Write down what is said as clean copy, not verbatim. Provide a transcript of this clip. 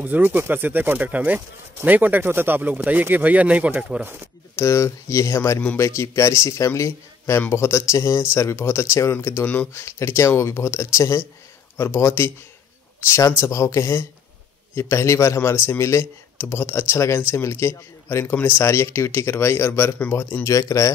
ज़रूर कर सकते हैं कॉन्टैक्ट हमें, नहीं कॉन्टैक्ट होता तो आप लोग बताइए कि भैया नहीं कॉन्टैक्ट हो रहा। तो ये है हमारी मुंबई की प्यारी सी फैमिली। मैम बहुत अच्छे हैं, सर भी बहुत अच्छे हैं और उनके दोनों लड़कियां वो भी बहुत अच्छे हैं और बहुत ही शांत स्वभाव के हैं। ये पहली बार हमारे से मिले तो बहुत अच्छा लगा इनसे मिलके और इनको हमने सारी एक्टिविटी करवाई और बर्फ़ में बहुत इंजॉय कराया।